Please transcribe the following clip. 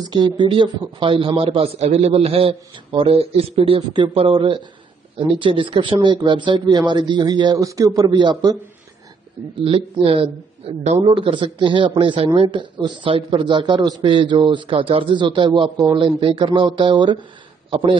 की PDF file हमारे पास available है और इस PDF के ऊपर और नीचे डिस्क्रिप्शन में एक वेबसाइट भी हमारी दी हुई है, उसके ऊपर भी आप डाउनलोड कर सकते हैं अपने असाइनमेंट। उस साइट पर जाकर उस पर जो उसका चार्जेस होता है वो आपको ऑनलाइन पे करना होता है और अपने।